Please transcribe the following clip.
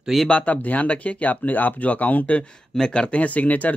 तो ये बात आप ध्यान रखिए कि आप जो अकाउंट में करते हैं सिग्नेचर,